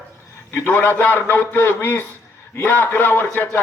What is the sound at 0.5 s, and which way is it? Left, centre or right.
A man's voice, left.